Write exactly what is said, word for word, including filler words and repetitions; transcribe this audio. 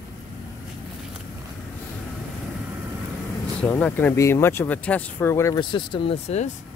So not gonna be much of a test for whatever system this is.